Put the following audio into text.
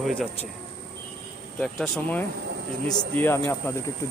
হয়ে যাচ্ছে। তো একটা সময় নিচ দিয়ে আমি আপনাদেরকে একটু।